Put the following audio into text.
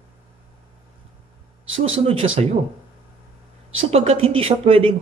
Susunod siya sa iyo. Sapagkat hindi siya pwedeng